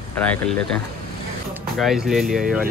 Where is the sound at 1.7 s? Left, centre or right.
Centre.